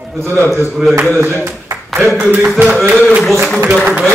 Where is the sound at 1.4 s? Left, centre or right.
Right.